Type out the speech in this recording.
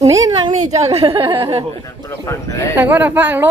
นี่นั่งนี่จ้ะ นั่งคนละฝั่งเลย แต่ก็จะฟัง